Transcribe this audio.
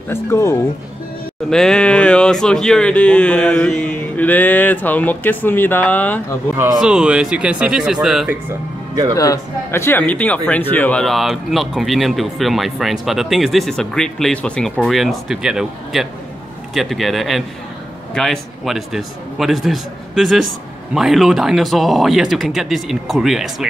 Let's go. 네, so here it is. 네, 잘 먹겠습니다. So as you can see, this is the Actually, I'm meeting up friends here, but not convenient to film my friends. But the thing is, this is a great place for Singaporeans to get together. And guys, what is this? What is this? This is Milo Dinosaur. Yes, you can get this in Korea as well.